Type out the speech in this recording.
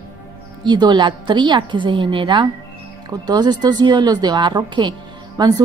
Idolatría que se genera con todos estos ídolos de barro que van